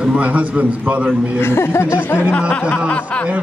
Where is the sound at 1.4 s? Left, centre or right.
Left.